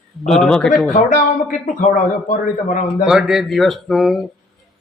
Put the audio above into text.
તમે દૂધમાં કેટલું? ખવડાવવામાં કેટલું ખવડાવો છો પર ડે તમારા અંદાજે? પર ડે દિવસનું.